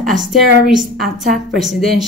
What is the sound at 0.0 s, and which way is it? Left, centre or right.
A woman's voice, centre.